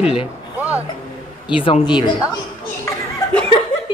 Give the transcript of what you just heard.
What? 이성길.